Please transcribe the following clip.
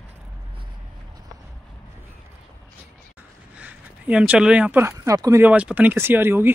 ये हम चल रहे हैं यहाँ पर, आपको मेरी आवाज़ पता नहीं कैसी आ रही होगी।